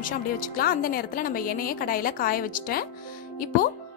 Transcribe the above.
நிமிஷம் அப்படியே வச்சுக்கலாம். அந்த நேரத்தில் நம்ம எண்ணெயை கடாயில் காய வச்சுட்டேன். இப்போது